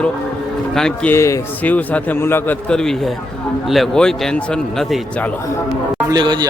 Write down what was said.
કારણ કે શિવ સાથે મુલાકાત કરવી છે એટલે કોઈ ટેન્શન નથી. ચાલો, પબ્લિક હજી.